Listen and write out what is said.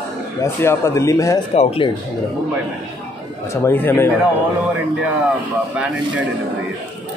वैसे आपका दिल्ली में है इसका आउटलेट? मुंबई में। अच्छा, वहीं से हमें मेरा all over India, pan India delivery है।